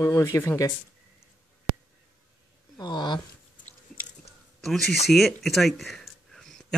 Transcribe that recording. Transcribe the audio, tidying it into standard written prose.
With your finger. Aw. Don't you see it? It's like.